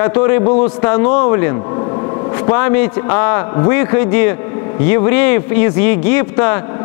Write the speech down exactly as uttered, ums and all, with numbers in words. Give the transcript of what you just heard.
Который был установлен в память о выходе евреев из Египта.